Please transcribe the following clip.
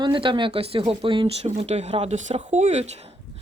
Вони там якось його по-іншому той градус рахують.